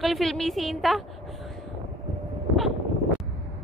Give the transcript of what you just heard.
बिल्कुल फिल्मी सीन था।